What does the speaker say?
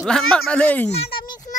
ឡានបើកដើរលេង។